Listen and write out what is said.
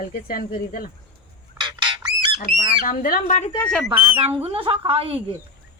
কালকে চান করে দিলাম, আর বাদাম দিলাম বাড়িতে, সে বাদামগুলো সব খাওয়াই গে।